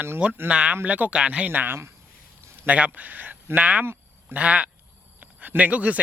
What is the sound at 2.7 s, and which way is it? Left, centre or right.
Speech, right.